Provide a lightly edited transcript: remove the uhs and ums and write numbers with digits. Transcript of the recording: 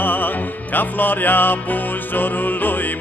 ca floarea bujorului.